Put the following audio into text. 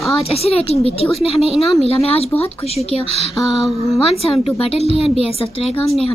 आज ऐसी राइटिंग भी थी, उसमें हमें इनाम मिला। मैं आज बहुत खुश हूँ कि 172 battalion BSF Trehgam ने।